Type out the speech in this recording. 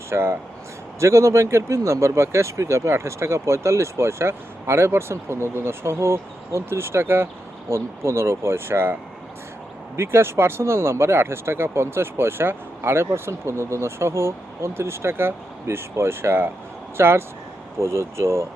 পয়সা। যে কোনো ব্যাংকের পিন নাম্বার বা ক্যাশ পিক আপে 28 টাকা 45 পয়সা, 2.5% প্রণোদনা সহ 29 টাকা 15 পয়সা। বিকাশ পার্সোনাল নাম্বারে 28 টাকা 50 পয়সা, 2.5% প্রণোদনা সহ 29 টাকা 20 পয়সা। চার্জ প্রযোজ্য।